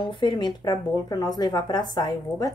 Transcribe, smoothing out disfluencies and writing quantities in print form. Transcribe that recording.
O fermento pra bolo, pra nós levar pra assar. Eu vou bater.